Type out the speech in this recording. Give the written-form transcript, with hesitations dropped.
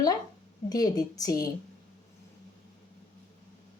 দিয়ে দিচ্ছি।